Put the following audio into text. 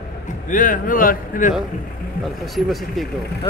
ياه وين راك؟ هنا. الحسيمه 6 كيلو.